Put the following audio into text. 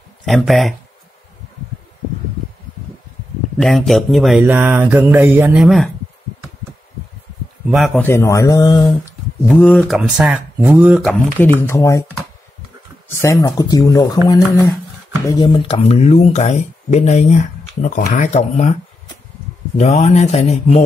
Ampere. Đang chợp như vậy là gần đây anh em á. Và có thể nói là vừa cắm sạc vừa cắm cái điện thoại, xem nó có chịu nổi không anh em nha. Bây giờ mình cắm luôn cái bên này nha, nó có hai cổng mà. Đó anh em thấy này, một.